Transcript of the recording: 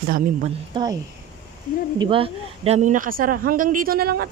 Daming bantay. Di ba? Daming nakasara. Hanggang dito na lang.